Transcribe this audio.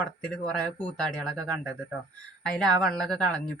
കുളത്തിൽ കുറേ കൂത്താടികളൊക്കെ കണ്ടത് കേട്ടോ. അതിൽ ആ വെള്ളമൊക്കെ കളഞ്ഞു.